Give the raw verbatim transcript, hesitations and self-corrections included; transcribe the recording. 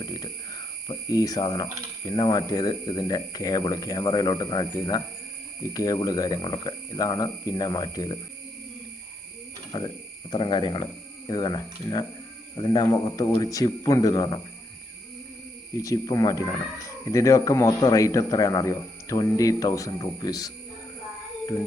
പറ്റിയിട്ട്. അപ്പോൾ ഈ സാധനം പിന്നെ മാറ്റിയത് ഇതിന്റെ കേബിൾ, ക്യാമറയിലോട്ട് കണക്ട് ചെയ്യുന്ന ഈ കേബിൾ കാര്യങ്ങളൊക്കെ ഇതാണ് പിന്നെ മാറ്റിയത്. അത് അത്തരം കാര്യങ്ങൾ ഇത് തന്നെ. പിന്നെ അതിന്റെ മുഖത്ത് ഒരു ചിപ്പുണ്ടെന്ന് പറഞ്ഞു. ഈ ചിപ്പും മാറ്റിയതാണ്. ഇതിന്റെയൊക്കെ മൊത്തം rate എത്രയാണെന്നറിയോ? Twenty thousand rupees. Twenty.